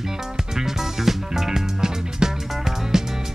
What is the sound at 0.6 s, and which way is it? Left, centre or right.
Music, centre.